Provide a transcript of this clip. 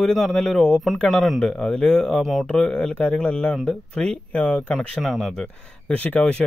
എന്ന് പറഞ്ഞാൽ ഒരു ഓപ്പൺ കിണറുണ്ട്. അതിൽ മോട്ടർ കാര്യങ്ങളെല്ലാം ഉണ്ട്. ഫ്രീ കണക്ഷനാണത്. കൃഷിക്കാവശ്യം.